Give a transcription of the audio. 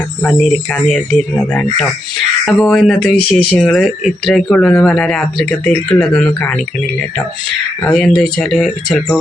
വന്നിരിക്കാമെന്ന് കരുതിയിരുന്നതാണ് കേട്ടോ. അപ്പോൾ ഇന്നത്തെ വിശേഷങ്ങൾ ഇത്രയൊക്കെ ഉള്ളൂ എന്ന് പറഞ്ഞാൽ രാത്രിക്കത്തേക്കുള്ളതൊന്നും കാണിക്കണില്ല കേട്ടോ. അത് എന്താ വെച്ചാൽ ചിലപ്പോൾ.